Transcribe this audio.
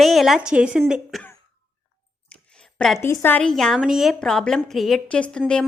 ఇలా చేసింది. ప్రతిసారి యామినియే ప్రాబ్లం క్రియేట్ చేస్తుందేమో.